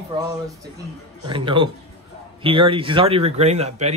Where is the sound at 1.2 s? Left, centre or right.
Centre.